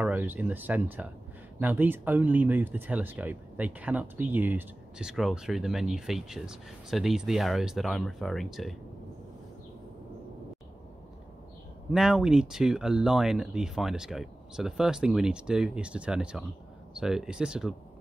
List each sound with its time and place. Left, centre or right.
0.0 s speech: centre
11.9 s speech: centre